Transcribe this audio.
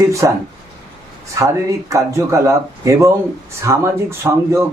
শারীরিক কার্যকলাপ এবং সামাজিক সংযোগ।